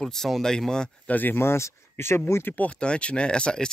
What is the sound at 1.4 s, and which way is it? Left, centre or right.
Speech, left.